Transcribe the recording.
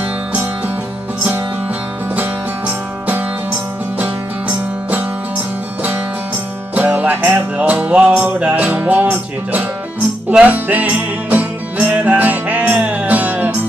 Well, I have the Lord I wanted, a blessing that I had.